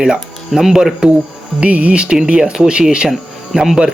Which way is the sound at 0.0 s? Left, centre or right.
Centre.